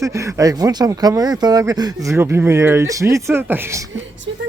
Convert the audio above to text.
A jak włączam kamerę, to nagle zrobimy jajecznicę. Tak.